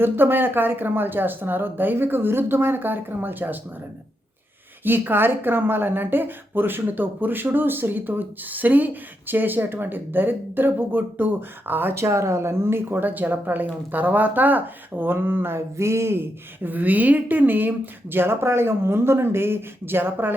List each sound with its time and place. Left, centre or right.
0.0 s speech: right
4.8 s speech: right
16.6 s speech: right